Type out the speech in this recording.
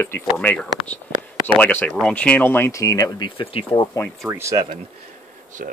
54 megahertz. So like I say, we're on channel 19, that would be 54.37. So